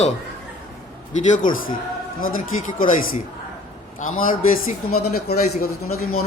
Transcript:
Video করছি, তোমাদের কি কি করাইছি, আমার বেসিক তোমাদের করাইছি কথা তোমরা যদি মনে।